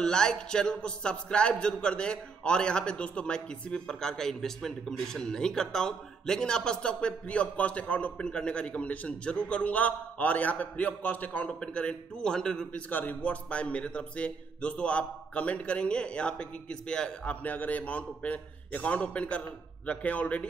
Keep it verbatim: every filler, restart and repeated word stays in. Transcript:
Like, channel को subscribe जरूर कर दें। और यहाँ पे दोस्तों मैं किसी भी प्रकार का इन्वेस्टमेंट रिकमेंडेशन नहीं करता हूं, लेकिन आप स्टॉक पे free of cost account open करने का रिकमेंडेशन जरूर करूंगा। और यहाँ पे free of cost account open करें, two hundred rupees का रिवॉर्ड्स पाए मेरे तरफ से। दोस्तों आप कमेंट करेंगे यहाँ पे कि किस पे आपने अगर amount open account open कर रखे हैं ऑलरेडी।